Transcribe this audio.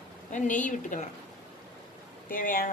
நெய் விட்டுக்கலாம் தேவையான.